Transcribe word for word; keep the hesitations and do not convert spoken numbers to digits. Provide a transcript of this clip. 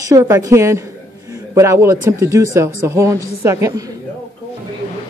Sure if I can, but I will attempt to do so. So hold on just a second.